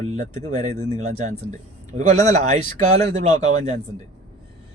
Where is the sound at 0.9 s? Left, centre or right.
Right.